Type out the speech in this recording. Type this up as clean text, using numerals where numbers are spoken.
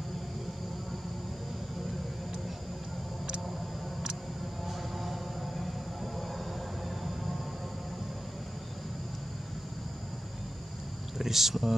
Very small.